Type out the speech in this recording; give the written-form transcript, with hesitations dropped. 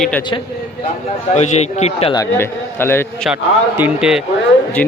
Kit আছে, ওই যে কিটটা লাগবে, তাহলে 3টে জিনিস।